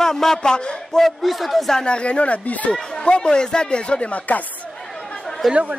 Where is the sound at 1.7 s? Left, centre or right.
Left.